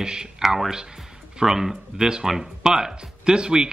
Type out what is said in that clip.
hours from this one. But this week